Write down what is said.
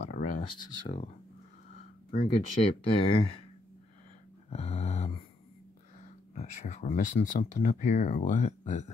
Lot of rust, so we're in good shape there. Not sure if we're missing something up here or what, but.